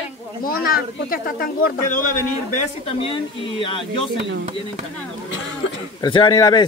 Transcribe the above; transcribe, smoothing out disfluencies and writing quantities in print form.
Mona, ¿por qué está tan gorda? Quedó de venir Bessie también y a Jocelyn vienen camino. Pero se va a venir a Bessie.